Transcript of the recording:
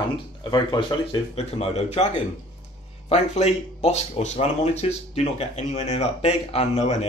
And a very close relative, the Komodo dragon. Thankfully, Bosc or Savannah monitors do not get anywhere near that big and nowhere near